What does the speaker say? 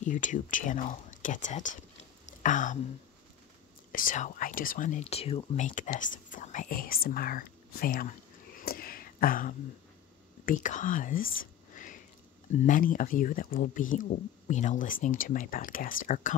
YouTube channel gets it. So I just wanted to make this for my ASMR fam. Because many of you that will be, listening to my podcast are